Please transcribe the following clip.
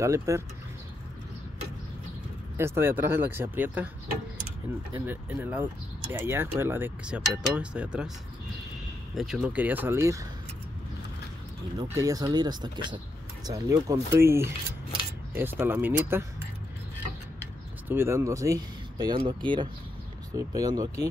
Caliper. Esta de atrás es la que se aprieta. En el lado de allá fue la de que se apretó, esta de atrás. De hecho no quería salir. Y no quería salir hasta que salió con tu y esta laminita. Estuve dando así, pegando aquí, mira. Estuve pegando aquí.